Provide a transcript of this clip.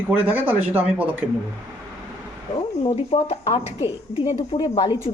করে থাকে তাহলে সেটা আমি পদক্ষেপ নেব। নদীপথ আটকে দিনে দুপুরে বালি চুরি।